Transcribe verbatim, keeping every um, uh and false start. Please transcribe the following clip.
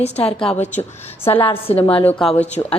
Star కావచ్చు, సలార్ సినిమాలో కావచ్చు.